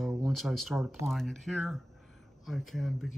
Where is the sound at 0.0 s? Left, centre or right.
Centre.